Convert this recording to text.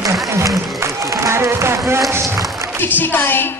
करते हैं। हमारे उपाध्यक्ष, शिक्षिकाएं।